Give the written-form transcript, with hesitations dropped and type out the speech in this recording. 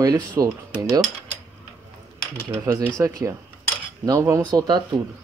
Ele solto, entendeu? A gente vai fazer isso aqui, ó. Não vamos soltar tudo.